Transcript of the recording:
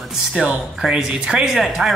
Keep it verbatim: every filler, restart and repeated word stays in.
It's still crazy. It's crazy that Tyrann